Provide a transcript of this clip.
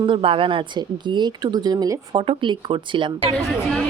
সুন্দর বাগান আছে, গিয়ে একটু দুজনে মিলে ফটো ক্লিক করছিলাম। এসেছি।